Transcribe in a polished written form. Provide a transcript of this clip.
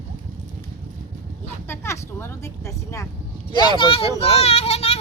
একটা কাস্টমারও দেখতাছি না। টিয়া পয়সাও নাই। আহেন।